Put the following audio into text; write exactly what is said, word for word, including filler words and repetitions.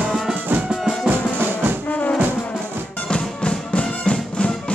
(no speech)